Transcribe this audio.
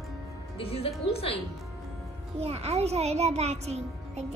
This is the cool sign. Yeah, I will show you the bad sign. Like